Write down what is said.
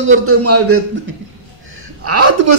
करतोय, माळ देत नाही. आत.